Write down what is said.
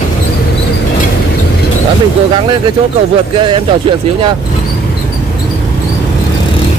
Đó, mình cố gắng lên cái chỗ cầu vượt kia em trò chuyện xíu nha.